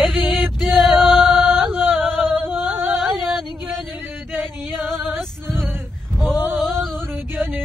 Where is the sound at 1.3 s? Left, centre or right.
Right.